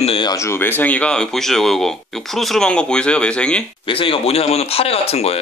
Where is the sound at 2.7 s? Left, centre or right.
Centre.